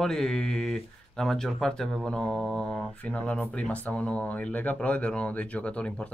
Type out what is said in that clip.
La maggior parte avevano, fino all'anno prima stavano in Lega Pro ed erano dei giocatori importanti.